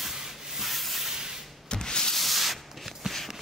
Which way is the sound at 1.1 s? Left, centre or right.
Centre.